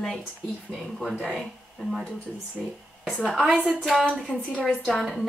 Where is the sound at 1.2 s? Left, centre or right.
Centre.